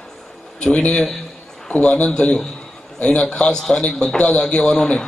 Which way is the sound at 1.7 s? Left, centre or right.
Left.